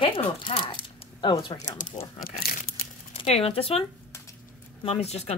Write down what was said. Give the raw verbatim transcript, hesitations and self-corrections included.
Gave him a pack. Oh, it's right here on the floor. Okay. Here, you want this one? Mommy's just gonna